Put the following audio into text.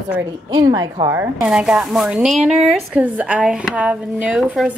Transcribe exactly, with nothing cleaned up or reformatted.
It's already in my car. And I got more Nanners because I have no frozen